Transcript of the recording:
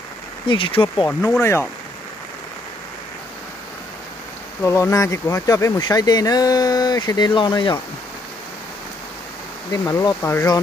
Nhưng chỉ chua bỏ nô này ạ. Lò lò na thì của họ cho bé một sai đê nữa, sai đê lo nữa ạ. Đê mà lo tà giò.